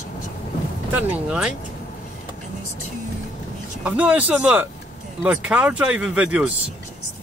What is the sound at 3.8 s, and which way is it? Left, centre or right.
Speech, centre.